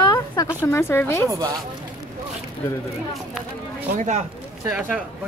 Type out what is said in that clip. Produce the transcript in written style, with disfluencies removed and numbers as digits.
Sa customer service. Dire, dire. Pangita. Sa asa.